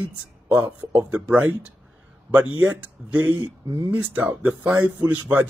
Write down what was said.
Of the bride, but yet they missed out. The five foolish virgins.